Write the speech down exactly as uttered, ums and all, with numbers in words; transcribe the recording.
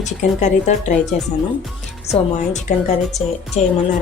Chicken కర్రీతో try చేశాను. So మా ఆయన చికెన్ కర్రీ చే చేయమన్నారు.